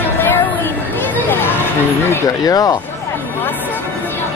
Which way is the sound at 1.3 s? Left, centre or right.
Left.